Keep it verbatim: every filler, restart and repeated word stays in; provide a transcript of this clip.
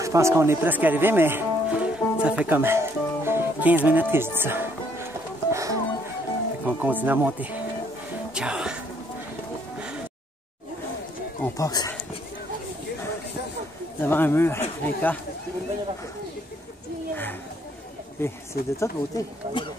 Je pense qu'on est presque arrivé, mais ça fait comme quinze minutes que je dis ça. Fait qu'on continue à monter. Ciao! On passe devant un mur Inca. Et c'est de toute beauté.